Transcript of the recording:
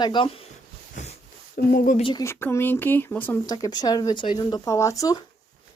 Tego. Tu mogły być jakieś kominki, bo są takie przerwy, co idą do pałacu.